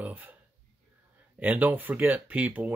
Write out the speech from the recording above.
And don't forget, people,